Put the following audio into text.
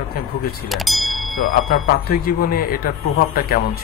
আপনি ভুগেছিলেন, তো আপনার প্রাথমিক জীবনে এটার প্রভাবটা কেমন ছিল?